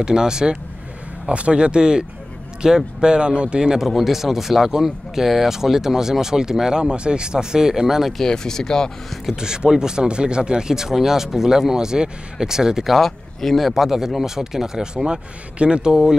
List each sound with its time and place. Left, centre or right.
0.0 s speech: centre
1.3 s speech: right
3.8 s speech: centre
8.2 s speech: centre
9.3 s speech: centre
12.8 s speech: centre; by 15.9 s right